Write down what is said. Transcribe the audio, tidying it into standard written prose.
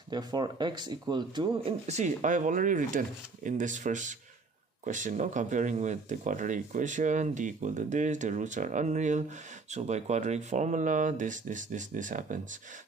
Therefore, x equal to, see, I have already written in this first question, no, comparing with the quadratic equation, d equal to this, the roots are unreal. So by quadratic formula, this happens.